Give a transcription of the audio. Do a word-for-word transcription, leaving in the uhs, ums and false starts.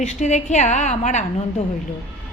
দৃষ্টি দেখিয়া আমার আনন্দ হইল।